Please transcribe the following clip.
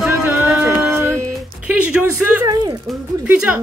짜잔. 케이시 존스. 피자에 얼굴이 피자.